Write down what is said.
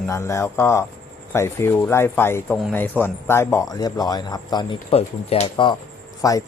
นั้นแล้วก็ใส่ฟิวส์ไล่ไฟตรงในส่วนใต้เบาะเรียบร้อยนะครับ ตอนนี้เปิดกุญแจก็ไฟ